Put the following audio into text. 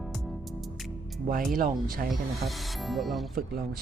ไว้ลองใช้กันนะครับ ลองฝึกลอง